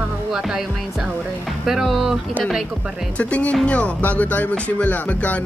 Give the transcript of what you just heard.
Makakuha tayo ngayon sa Aura eh. Pero, itatry ko pa rin. Sa tingin nyo, bago tayo magsimula, magkano